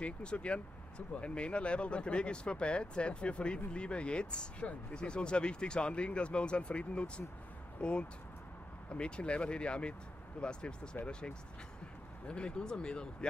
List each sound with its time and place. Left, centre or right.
0.0 s speech: centre